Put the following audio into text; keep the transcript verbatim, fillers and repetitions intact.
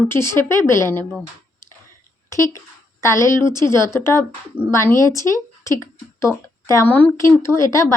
রুটি শেপে বেলে নেব। ঠিক তালের লুচি যতটা বানিয়েছি ঠিক তো তেমন কিন্তু এটা।